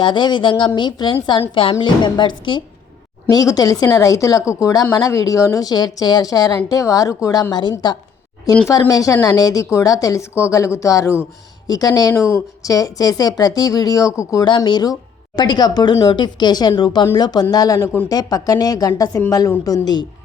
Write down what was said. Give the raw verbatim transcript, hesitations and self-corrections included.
అదేవిధంగా మీ friends and family మెంబర్స్కి, మీకు తెలిసిన రైతులకు కూడా మన వీడియోను షేర్ చేశారంటే వారు కూడా మరింత ఇన్ఫర్మేషన్ అనేది కూడా తెలుసుకోగలుగుతారు. ఇక నేను చే చేసే ప్రతి వీడియోకు కూడా మీరు ఎప్పటికప్పుడు నోటిఫికేషన్ రూపంలో పొందాలనుకుంటే పక్కనే గంట సింబల్ ఉంటుంది.